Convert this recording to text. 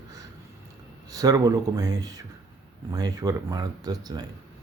सर्व लोक महेश्वर मानतच नाही.